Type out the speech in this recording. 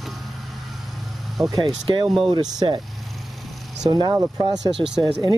Okay, scale mode is set. So now the processor says any